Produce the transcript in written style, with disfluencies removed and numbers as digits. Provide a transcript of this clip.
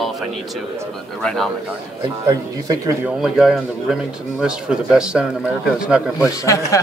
If I need to, but right now I'm at guard. Do you think you're the only guy on the Rimington list for the best center in America that's not going to play center?